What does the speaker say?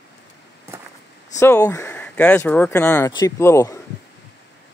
So, guys, we're working on a cheap little